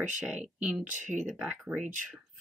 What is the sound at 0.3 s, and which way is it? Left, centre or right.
Speech, centre.